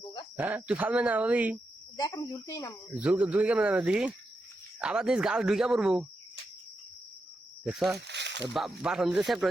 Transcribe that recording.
হ্যাঁ, তুই ফালবে না ভাবি। দেখ, আমি ঝুলতেই নামবো। ঝুলকে ঝুলকে কেমন নামে দেখি, আবার দিস গাছ ঢুকা পড়বো। দেখছ, বাসন যে।